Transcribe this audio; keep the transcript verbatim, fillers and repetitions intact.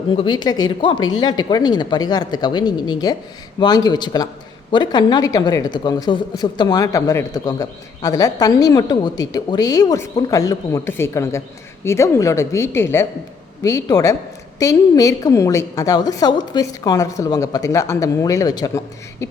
உங்கள் வீட்டில் இருக்கும். அப்படி இல்லாட்டி கூட நீங்கள் இந்த பரிகாரத்துக்காகவே நீங்கள் நீங்கள் வாங்கி வச்சுக்கலாம். ஒரு கண்ணாடி டம்ளர் எடுத்துக்கோங்க. சு சுத்தமான டம்ளர் எடுத்துக்கோங்க. அதில் தண்ணி மட்டும் ஊற்றிட்டு ஒரே ஒரு ஸ்பூன் கல்லுப்பு மட்டும் சேர்க்கணுங்க. இதை உங்களோட வீட்டில் வீட்டோட தென்மேற்கு மூலை, அதாவது south west corner சொல்லுவாங்க பார்த்தீங்களா, அந்த மூலையில் வச்சிடணும்.